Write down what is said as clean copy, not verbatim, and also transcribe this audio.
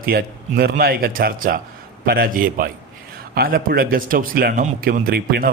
നിർണായക ചർച്ച പരാജയമായി. ആലപ്പുഴ ഗസ്റ്റ് ഹൗസിലാണ് മുഖ്യമന്ത്രി.